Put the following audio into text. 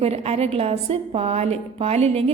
ഒരു അര ഗ്ലാസ് പാലില്ലെങ്കിൽ.